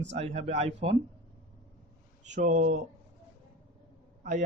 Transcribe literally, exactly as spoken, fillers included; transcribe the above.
I have an iPhone, so I.